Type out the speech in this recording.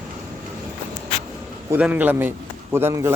புதன்கிழமை.